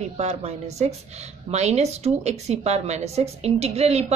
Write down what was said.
E power minus x minus 2x e power minus x integral e power.